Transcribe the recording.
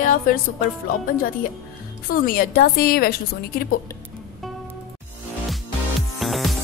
या फिर super flop बन जाती है। फिल्मी अड्डा से वैष्णो सोनी की रिपोर्ट।